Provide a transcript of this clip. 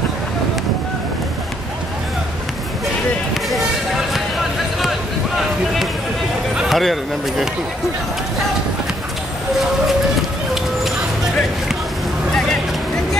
හරි හරි නෑ මේක.